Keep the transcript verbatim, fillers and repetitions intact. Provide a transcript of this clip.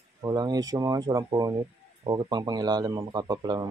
Walang issue mga guys, walang punit. Okay pang pangilalim, makapapala.